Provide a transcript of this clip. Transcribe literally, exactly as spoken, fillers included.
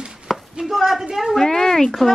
You can go out to dinner with Very cool.